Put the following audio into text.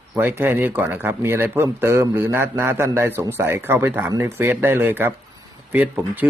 ไว้แค่นี้ก่อนนะครับ มีอะไรเพิ่มเติมหรือนัดนะท่านใดสงสัยเข้าไปถามในเฟซได้เลยครับ เฟซผมชื่อ